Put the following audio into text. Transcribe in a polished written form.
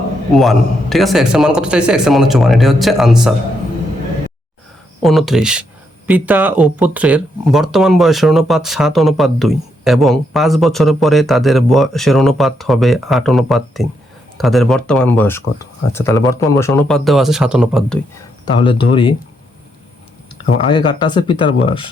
1, ঠিক আছে? এক্সের মান কত চাইছে? এক্সের মান হচ্ছে 1, এটা হচ্ছে আনসার। 29, পিতা ও পুত্রের বর্তমান বয়সের অনুপাত 7:2 এবং 5 বছর পরে তাদের বয়সের অনুপাত হবে 8:3, তাদের বর্তমান বয়স কত? আচ্ছা, তাহলে বর্তমান বয়সের অনুপাত দেওয়া আছে 7:2, তাহলে ধরি, এবং আগে কারটা আছে পিতার বয়স।